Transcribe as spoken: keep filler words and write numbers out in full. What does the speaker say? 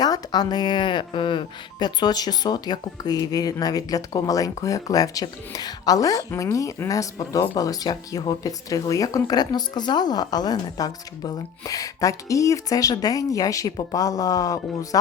А не е, п'ятсот-шістсот, як у Києві, навіть для такого маленького, як Левчик. Але мені не сподобалось, як його підстригли. Я конкретно сказала, але не так зробили. Так, і в цей же день я ще й попала у